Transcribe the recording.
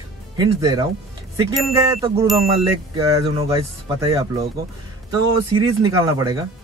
Hints दे रहा हूँ। सिक्किम गए तो Gurudongmar lake, you know guys, पता ही आप लोगों को, तो सीरीज निकालना पड़ेगा।